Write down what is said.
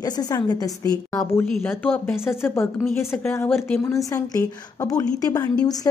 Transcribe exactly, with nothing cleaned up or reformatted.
असं सांगत असते. अबोलीला तू अभ्यासाचं बघ, मी हे सगळं आवरते म्हणून सांगते. अबोली ते भांडी उचलत.